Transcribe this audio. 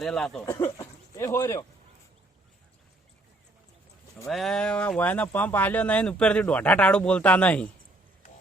ભરેલા તો. એ હો રહ્યો. હવે વાયનો પંપ આલ્યો નહીં ને ઉપરથી દોઢા ટાળું બોલતા નહીં.